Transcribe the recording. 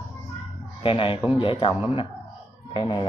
Cây này cũng dễ trồng lắm nè. Cây này.